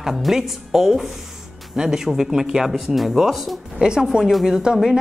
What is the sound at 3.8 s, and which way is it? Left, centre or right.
Speech, centre.